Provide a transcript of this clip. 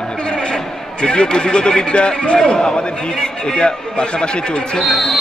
যদিও পুঁথিগত বিদ্যা এবং আমাদের হিফজ এটা পাশাপাশি চলছে।